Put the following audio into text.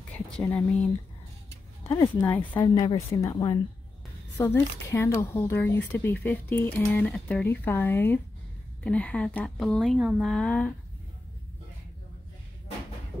Kitchen. I mean, that is nice. I've never seen that one. So this candle holder used to be 50 and 35. Gonna have that bling on that.